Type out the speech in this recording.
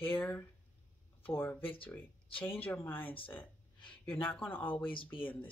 Prepare for victory. Change your mindset. You're not going to always be in this.